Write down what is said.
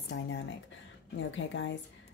dynamic. Okay, guys?